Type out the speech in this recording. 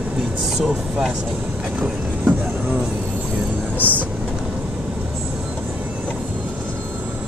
Beats so fast, I couldn't believe that. Oh my goodness.